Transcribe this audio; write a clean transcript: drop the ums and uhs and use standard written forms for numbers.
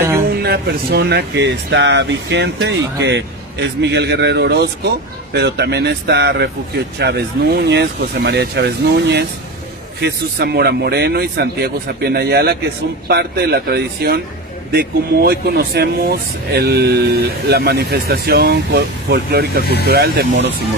Hay una persona que está vigente y que es Miguel Guerrero Orozco, pero también está Refugio Chávez Núñez, José María Chávez Núñez, Jesús Zamora Moreno y Santiago Sapien Ayala, que son parte de la tradición de cómo hoy conocemos la manifestación folclórica cultural de Moros y